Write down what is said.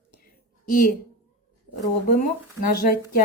І робимо нажаття.